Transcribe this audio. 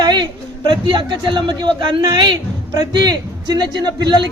అయి, ప్రతి అక్క చెల్లమ్మకి ఒక అన్న అయి, ప్రతి చిన్న చిన్న పిల్లలకి.